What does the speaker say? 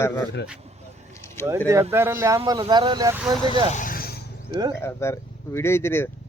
ಮಂದಿ ಎದ್ದಾರಲ್ಲಿ ಆಂಬಲ್ ಅದಾರಲ್ಲಿ 10 ಮಂದಿಗ. ಅದಾರ, ವಿಡಿಯೋ ಐತ್ರಿ ಇದು.